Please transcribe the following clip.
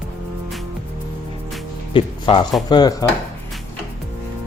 ปิดฝา cover ครับ